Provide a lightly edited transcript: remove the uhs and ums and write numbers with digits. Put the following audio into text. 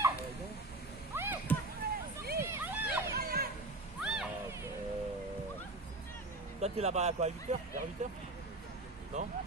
Toi, t'es là-bas à quoi, à 8h? Vers 8h? Non?